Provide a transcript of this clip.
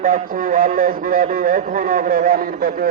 পাচ্ছি ওয়ারলেস গুড়াডি এখন অগ্রগামীর পথে।